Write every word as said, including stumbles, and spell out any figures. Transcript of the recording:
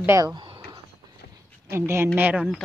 Bell. And then meron.